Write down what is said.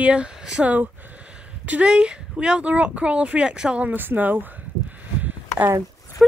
Here, so today we have the RockKrawler 3XL on the snow. It's pretty